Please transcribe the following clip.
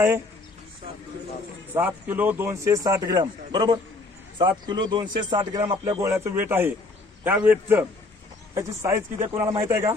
आहे? 7 kilo 260 gram, बरोबर? 7 kilo 260 gram आपल्या गोळ्याचं वेट आहे. त्या वेटचं त्याची साईज किती आहे कोणाला माहित आहे का?